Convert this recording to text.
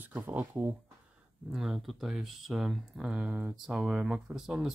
Wszystko wokół. Tutaj jeszcze całe MacPhersony.